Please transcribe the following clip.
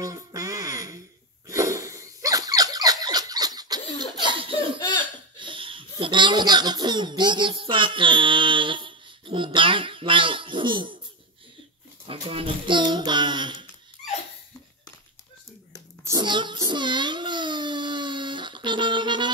Today we got the two biggest suckers who don't like heat are gonna do the chip challenge.